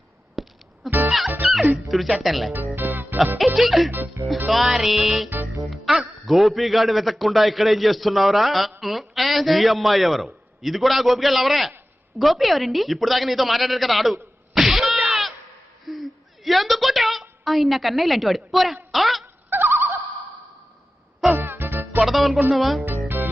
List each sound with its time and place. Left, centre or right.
0.4 s music: centre
0.9 s music: right
1.7 s a man's voice: centre
2.7 s music: right
3.3 s a man's voice: centre
19.5 s turkey: right
21.3 s music: right
22.0 s music: centre
22.5 s a man's voice: centre
22.9 s music: right